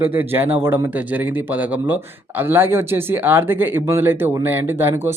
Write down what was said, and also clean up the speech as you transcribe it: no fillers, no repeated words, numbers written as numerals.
అయితే జాయిన్ అవ్వడం అయితే జరిగింది ఈ పథకంలో. అలాగే వచ్చేసి ఆర్థిక ఇబ్బందులు అయితే ఉన్నాయండి. దానికోసం.